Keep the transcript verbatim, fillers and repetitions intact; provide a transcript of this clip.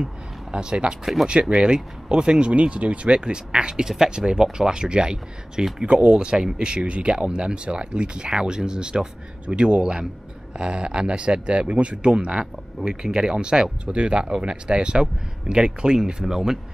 I say that's pretty much it really. Other things we need to do to it, because it's it's effectively a Vauxhall Astra J, so you've, you've got all the same issues you get on them, so like leaky housings and stuff. So we do all them. Uh, and I said uh, we once we've done that, we can get it on sale. So we'll do that over the next day or so. We can get it cleaned for the moment.